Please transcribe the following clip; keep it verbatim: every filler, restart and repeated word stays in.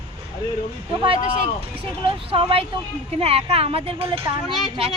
তো হয়তো সেই সেগুলো সবাই তো, কিন্তু একা আমাদের বলে তা না।